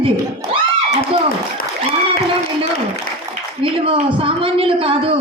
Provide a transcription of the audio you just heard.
అబ్బో యానాదిలో వీళ్ళు సామాన్యులు కాదు.